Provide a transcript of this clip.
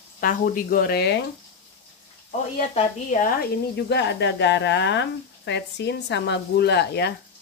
Tahu digoreng. Oh iya tadi ya, ini juga ada garam, vetsin sama gula ya.